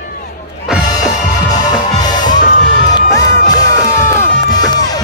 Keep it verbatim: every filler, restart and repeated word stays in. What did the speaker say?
(no speech)